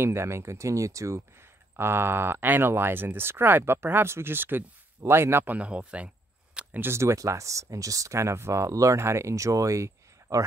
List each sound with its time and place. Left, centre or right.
0.0 s speech: right
1.8 s speech: right
6.8 s speech: right